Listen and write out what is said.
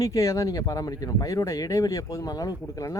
எண்ணிக்கையை தான் நீங்கள் பராமரிக்கணும். பயிரோட இடைவெளியை போதுமான அளவு கொடுக்கலன்னா.